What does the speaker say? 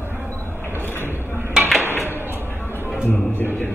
嗯。